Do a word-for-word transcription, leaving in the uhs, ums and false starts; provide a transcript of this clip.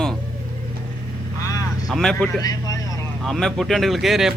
అమ్మాయి పుట్టి అమ్మాయి పుట్టింటికి రేపు.